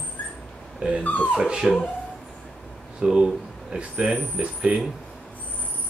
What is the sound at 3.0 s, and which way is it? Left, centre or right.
Speech, centre.